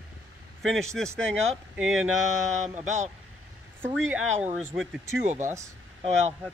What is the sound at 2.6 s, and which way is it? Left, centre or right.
Speech, right.